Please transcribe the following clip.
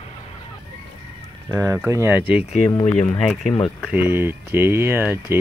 Có nhà chị kia mua giùm 2 ký mực thì chỉ.